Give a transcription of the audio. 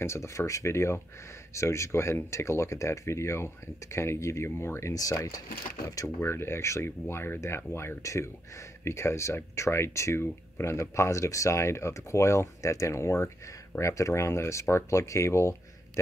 Of the first video. So just go ahead and take a look at that video and to kind of give you more insight of to where to actually wire that wire to, because I've tried to put on the positive side of the coil, that didn't work. Wrapped it around the spark plug cable,